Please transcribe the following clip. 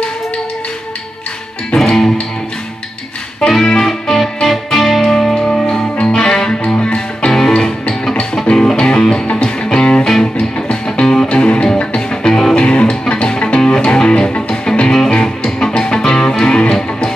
(no speech)